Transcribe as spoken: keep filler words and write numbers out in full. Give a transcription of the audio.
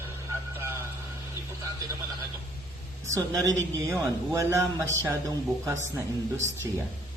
At ah, importante naman na kahit So narinig niyo yon, wala masyadong bukas na industriya.